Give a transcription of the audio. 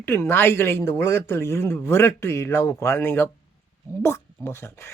நாய்களை இந்த உலகத்தில் இருந்து விரட்டு. இல்லாமல் குழந்தைங்க ரொம்ப மோசம்.